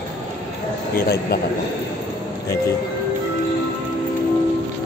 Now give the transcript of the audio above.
I-right lang ako. Thank you.